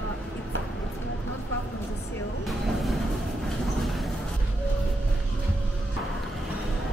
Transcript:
It's not far from the Seoul.